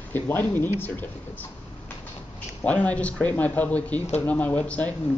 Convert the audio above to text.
Okay, why do we need certificates? Why don't I just create my public key, put it on my website, and